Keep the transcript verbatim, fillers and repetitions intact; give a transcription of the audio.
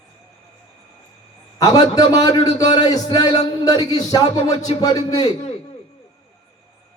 అబద్ధమాడుడు ద్వారా ఇశ్రాయేల్ అందరికీ శాపం వచ్చి పడింది.